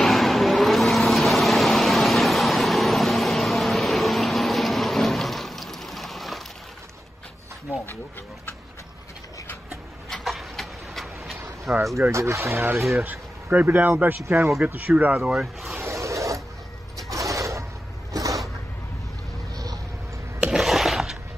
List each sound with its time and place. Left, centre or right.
0.0 s vehicle: centre
10.0 s vehicle: centre
12.1 s speech: right
13.0 s speech: right
14.2 s speech: right
14.6 s speech: right
15.7 s a sound: right
16.9 s bird: right
18.1 s a sound: right
19.5 s vehicle: right
20.5 s a sound: centre